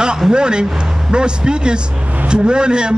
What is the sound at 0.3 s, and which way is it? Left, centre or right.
A man's voice, right.